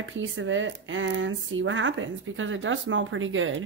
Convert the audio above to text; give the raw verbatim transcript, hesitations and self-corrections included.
A piece of it and see what happens, because it does smell pretty good.